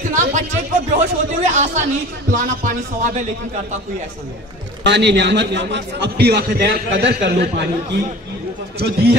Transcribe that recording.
इतना बच्चे को बेहोश होते हुए आसान नहीं, पिलाना पानी सवाब है, लेकिन करता कोई ऐसा नहीं। पानी नियामत, अब भी वक्त है, कदर कर लो पानी की जो दी।